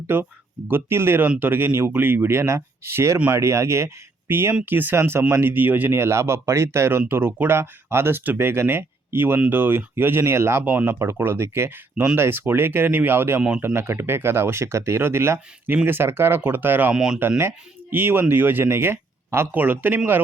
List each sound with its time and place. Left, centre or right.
0.1 s speech: right
16.9 s speech: centre
17.2 s speech: right